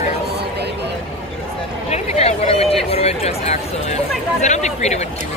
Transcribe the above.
I'm trying to figure out what I would do, what I would dress Axel in. Because I don't think Rita would do